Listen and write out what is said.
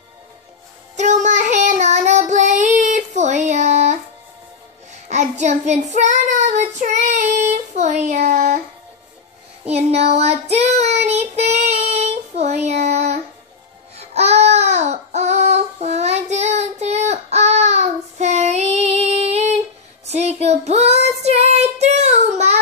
Throw my hand on a blade for ya. I jump in front of a train for ya. You know I'd do anything for ya. Oh, oh, what I do through all this pain. Take a bullet straight through my